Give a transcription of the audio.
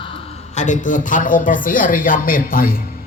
ให้ได้เกิดทันองค์พระศรีอริยเมตไตร